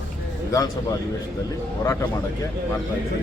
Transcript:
ವಿಧಾನಸಭಾ ಅಧಿವೇಶನದಲ್ಲಿ ಹೋರಾಟ ಮಾಡೋಕ್ಕೆ ಮಾಡ್ತಾ ಇದ್ದೀವಿ.